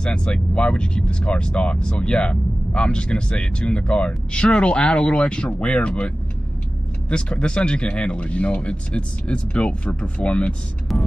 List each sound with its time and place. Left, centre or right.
0.0 s speech: left
10.9 s music: centre